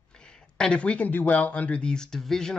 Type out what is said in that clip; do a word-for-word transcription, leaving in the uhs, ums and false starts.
And if we can do well under these division